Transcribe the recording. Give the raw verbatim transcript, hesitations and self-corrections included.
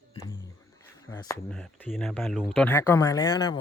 นี่ ล่าสุดนะครับที่หน้าบ้านลุงต้นฮักก็มาแล้วนะผม